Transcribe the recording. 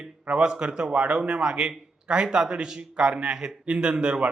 प्रवास खर्च वाढवण्यामागे काही तातडीची कारणे आहेत. इंधन दरवाढ.